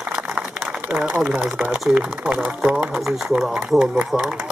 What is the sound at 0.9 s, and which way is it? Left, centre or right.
Speech, centre.